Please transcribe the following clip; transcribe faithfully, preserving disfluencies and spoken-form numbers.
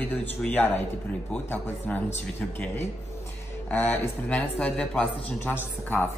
Videu ću i ja raditi prvi put, tako da se nadam da će biti okej. E, ispred mene stoje dve plastične čaše sa kafom.